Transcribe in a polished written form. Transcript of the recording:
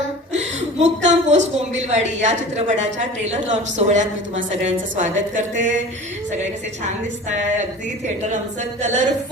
मुक्काम पोस्ट बोंबिलवाडी या चित्रपटाच्या ट्रेलर लॉन्च सोहळ्यात मी तुम्हा सगळ्यांचं स्वागत करते. सगळे कसे छान दिसताय, अगदी थिएटर आमचं कलरफुल.